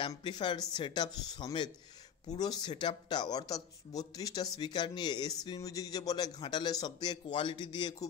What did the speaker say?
Amplifier set up সমেত পুরো set আপটা, অর্থাৎ 32টা স্পিকার নিয়ে এসপি মিউজিক যে বলে ঘাটালের সবথেকে কোয়ালিটি দিয়ে খুব।